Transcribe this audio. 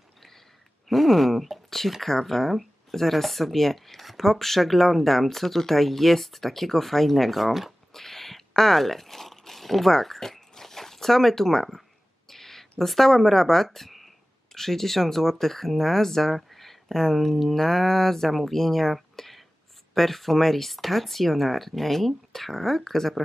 Ciekawe. Zaraz sobie poprzeglądam, co tutaj jest takiego fajnego. Ale uwaga, co my tu mamy? Dostałam rabat 60 zł na zamówienia w perfumerii stacjonarnej. Tak, zapraszam.